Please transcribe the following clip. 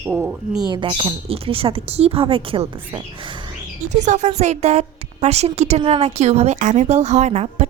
ও নিয়ে দেখেন ইকরির সাথে কিভাবে খেলতেছে। It is often said that Persian কিটেনরা নাকি ওইভাবে অ্যামিয়েবল হয় না, বাট